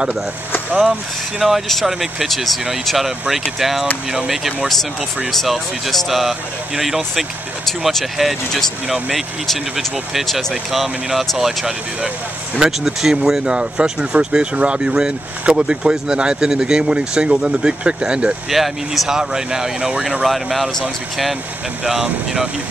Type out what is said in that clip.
Out of that? You know, I just try to make pitches. You know, you try to break it down, you know, make it more simple for yourself. You just, you know, you don't think too much ahead. You just, you know, make each individual pitch as they come, and, you know, that's all I try to do there. You mentioned the team win. Freshman first baseman Robbie Rinn, a couple of big plays in the ninth inning, the game-winning single, then the big pick to end it. Yeah, I mean, he's hot right now. You know, we're going to ride him out as long as we can, and, you know, he